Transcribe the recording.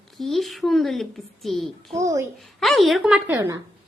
কি সুন্দর লিপস্টিক। কই? হ্যাঁ, এরকম আটকায়ও না।